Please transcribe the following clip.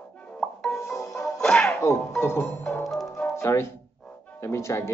Oh, sorry. Let me try again.